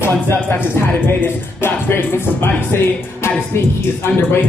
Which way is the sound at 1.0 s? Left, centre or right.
Left.